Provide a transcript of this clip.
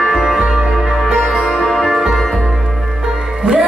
Well,